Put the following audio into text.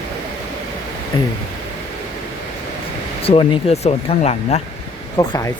เออ โซนนี้คือโซนข้างหลังนะเขาขาย